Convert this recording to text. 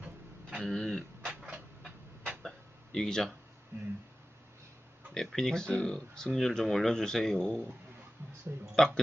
이기자. 네, 피닉스 승률 좀 올려주세요. 알았어요. 딱.